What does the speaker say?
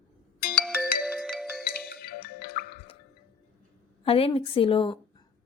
అదే మిక్సీలో.